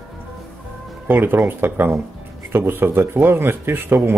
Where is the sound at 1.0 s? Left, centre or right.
Right.